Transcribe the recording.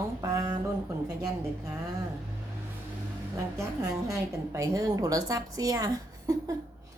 องปลารุ่นคนขยันเด้อค่ะ หลังจากห่างหายกันไปเฮิงโทรศัพท์เสีย